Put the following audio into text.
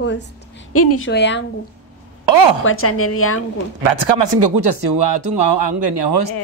Host. Hii ni show yangu. Oh! Kwa channel yangu. But kama singekuja si watu ange ni host.